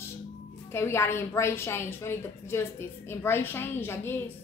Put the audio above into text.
Okay, we gotta embrace change. We need the justice. Embrace change, I guess.